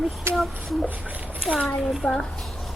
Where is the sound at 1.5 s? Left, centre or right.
Right.